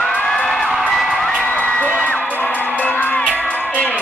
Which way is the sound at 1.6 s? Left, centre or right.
Left.